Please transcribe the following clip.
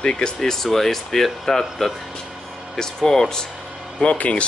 Biggest issue is that this Ford's locking.